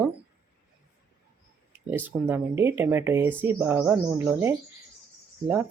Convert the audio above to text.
వేసుకుందామండి. టమాటో వేసి బాగా నూనెలోనే ఇలా.